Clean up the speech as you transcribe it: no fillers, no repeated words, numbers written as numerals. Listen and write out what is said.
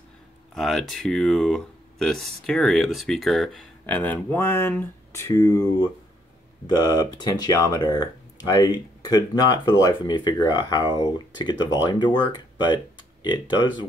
to the stereo, the speaker, and then one to the potentiometer. I could not for the life of me figure out how to get the volume to work, but it does.